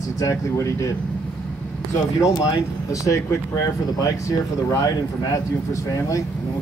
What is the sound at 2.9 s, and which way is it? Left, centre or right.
Speech, left.